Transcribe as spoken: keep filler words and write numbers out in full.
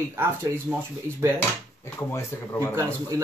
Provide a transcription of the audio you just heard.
After is much is better. Es como este que probaron. You can.